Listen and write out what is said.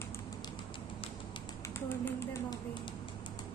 Rolling them away.